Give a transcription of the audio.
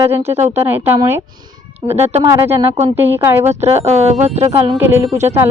महाराजांचेच अवतार आहे, त्यामुळे दत्त महाराजांना कोणतेही काळे वस्त्र घालून केलेली पूजा चालत.